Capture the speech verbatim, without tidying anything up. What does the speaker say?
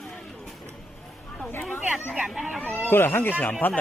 한 개야, 두 개 안 팔고. 그래, 한 개씩 안 판다.